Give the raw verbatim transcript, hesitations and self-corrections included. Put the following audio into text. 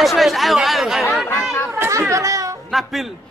Wes, ayo, ayo, ayo. Nabil.